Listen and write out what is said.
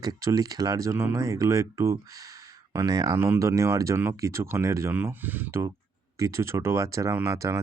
Actually খেলার জন্য নয়, এগুলো একটু মানে আনন্দ নেওয়ার জন্য কিছুক্ষণের জন্য। তো কিছু ছোট বাচ্চারাও নাচানাচি।